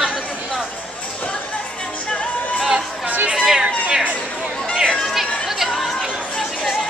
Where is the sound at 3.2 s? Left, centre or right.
Centre.